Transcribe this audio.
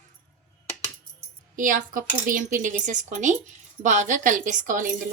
ఈ half cup బియ్యం పిండి వేసేసుకొని బాగా కలిపేసుకోవాలి. ఇందులో.